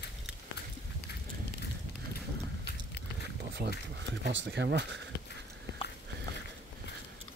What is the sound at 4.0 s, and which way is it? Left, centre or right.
Speech, right.